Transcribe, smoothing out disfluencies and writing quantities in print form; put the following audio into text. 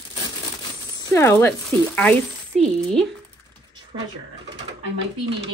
So let's see. I see treasure. I might be needing.